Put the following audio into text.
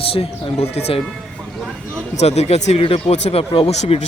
আমি বলতে চাইব, যাদের কাছে ভিডিওটা পৌঁছাবে আপনারা অবশ্যই ভিডিওটা।